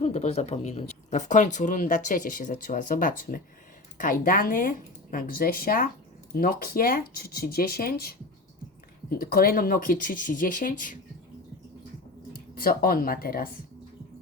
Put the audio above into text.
Rundę można pominąć. No w końcu runda trzecia się zaczęła. Zobaczmy. Kajdany na Grzesia, Nokia 3310. Kolejną Nokię 3310. Co on ma teraz?